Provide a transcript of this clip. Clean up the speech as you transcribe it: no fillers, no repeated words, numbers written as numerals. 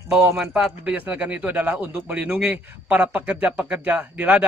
Bahwa manfaat BPJS Ketenagakerjaan itu adalah untuk melindungi para pekerja-pekerja di ladang.